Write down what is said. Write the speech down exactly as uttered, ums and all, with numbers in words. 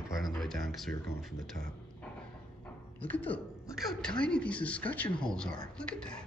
Quiet on the way down because we were going from the top. Look at the, look how tiny these escutcheon holes are. Look at that.